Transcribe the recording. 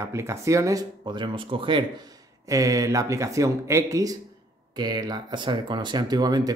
Aplicaciones, podremos coger la aplicación X, que se conocía antiguamente.